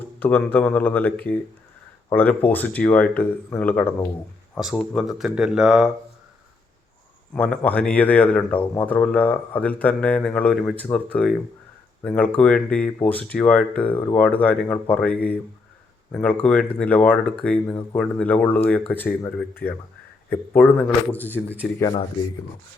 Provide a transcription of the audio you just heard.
ബന്ധമെന്നുള്ള നിലയ്ക്ക് വളരെ പോസിറ്റീവായിട്ട് നിങ്ങൾ കടന്നു പോകും. ആ സുഹൃത്ത് ബന്ധത്തിന്റെ എല്ലാ മഹനീയതയും അതിലുണ്ടാവും. മാത്രമല്ല, അതിൽ തന്നെ നിങ്ങൾ ഒരുമിച്ച് നിർത്തുകയും നിങ്ങൾക്ക് വേണ്ടി പോസിറ്റീവായിട്ട് ഒരുപാട് കാര്യങ്ങൾ പറയുകയും നിങ്ങൾക്ക് വേണ്ടി നിലപാടെടുക്കുകയും നിങ്ങൾക്ക് വേണ്ടി നിലകൊള്ളുകയൊക്കെ ചെയ്യുന്നൊരു വ്യക്തിയാണ്. എപ്പോഴും നിങ്ങളെക്കുറിച്ച് ചിന്തിച്ചിരിക്കാൻ ആഗ്രഹിക്കുന്നു.